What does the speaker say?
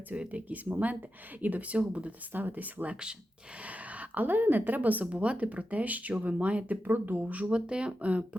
Якісь моменти, і до всього будете ставитись легше. Але не треба забувати про те, що ви маєте продовжувати.